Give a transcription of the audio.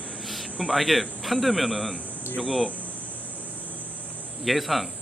그럼 만약에 판다면은 요거 예상.